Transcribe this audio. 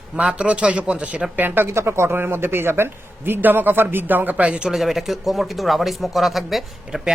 মাত্র 650। এটা প্যান্টটাও কিন্তু আপনার কটনের মধ্যে পেয়ে যাবেন। বিগ ধামাকা অফার, বিগ ধামাকা প্রাইসে চলে যাবে। এটা কোমর কিন্তু রাবার স্মোক করা থাকবে। এটা।